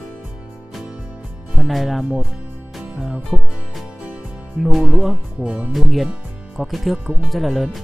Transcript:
Phần này là một khúc nu lũa của nu nghiến có kích thước cũng rất là lớn.